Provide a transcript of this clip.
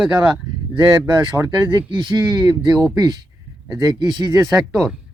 কারা যে সরকারি যে কৃষি যে অফিস, যে কৃষি যে সেক্টর,